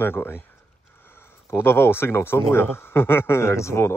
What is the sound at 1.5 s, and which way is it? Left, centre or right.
Speech, left.